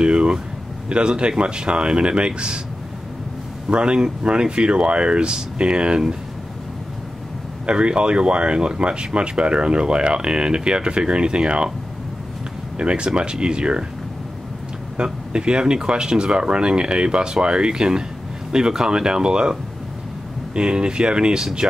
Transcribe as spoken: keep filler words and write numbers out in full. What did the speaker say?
Do. It doesn't take much time, and it makes running running feeder wires and every all your wiring look much much better on their layout, and if you have to figure anything out, it makes it much easier. So if you have any questions about running a bus wire, you can leave a comment down below. And if you have any suggestions